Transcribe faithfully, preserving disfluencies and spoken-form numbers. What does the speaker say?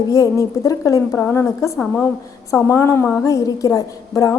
நீ பிதர்க்களின் பிராணனுக்கு சம சமானமாக இருக்கிறாய்.